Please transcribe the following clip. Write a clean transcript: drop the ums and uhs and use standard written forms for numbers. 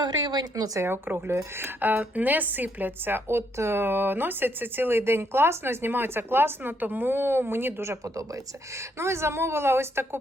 Гривень, ну це я округлюю, не сипляться. От носяться цілий день класно, знімаються класно, тому мені дуже подобається. Ну і замовила ось таку.